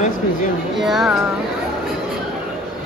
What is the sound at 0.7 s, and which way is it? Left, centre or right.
Speech, centre.